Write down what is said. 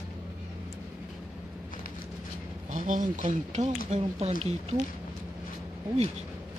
Ah, ang ganda. Mayroon pala dito. Uy.